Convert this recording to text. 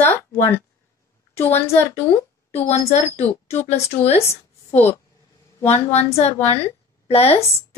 Are 1. 2 ones are 2, 2 ones are 2. 2 plus 2 is 4. 1 ones are 1 plus.